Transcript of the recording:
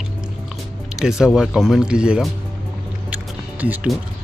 कैसा हुआ कमेंट कीजिएगा। टेस्ट।